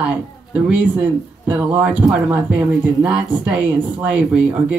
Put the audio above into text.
The reason that a large part of my family did not stay in slavery or get